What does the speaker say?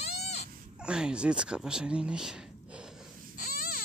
Ihr seht es gerade wahrscheinlich nicht.